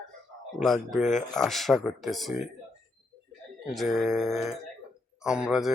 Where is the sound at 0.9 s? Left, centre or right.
Left.